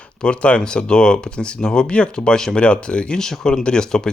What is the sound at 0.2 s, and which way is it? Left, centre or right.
Speech, left.